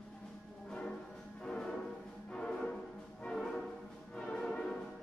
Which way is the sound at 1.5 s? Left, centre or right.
Centre.